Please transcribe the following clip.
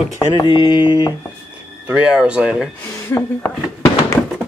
Kennedy. 3 hours later.